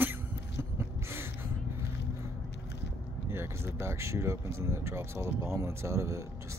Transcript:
Yeah, because the back chute opens and then it drops all the bomblets out of it, just